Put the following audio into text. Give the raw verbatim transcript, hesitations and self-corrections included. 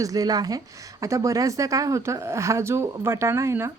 शिजलेला आहे. आता बऱ्याचदा काय होतं, हा जो वाटाणा आहे ना.